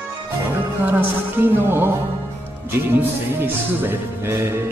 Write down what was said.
これから先の人生すべて。